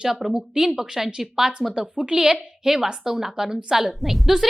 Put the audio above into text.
प्रमुख तीन पक्षांची 5 मतं फुटली आहेत, हे वास्तव नाकारून चालत नाही. दुसरी